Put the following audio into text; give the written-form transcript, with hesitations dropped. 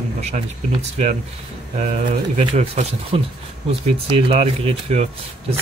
Wahrscheinlich benutzt werden. Eventuell, falls ihr noch ein USB-C-Ladegerät für das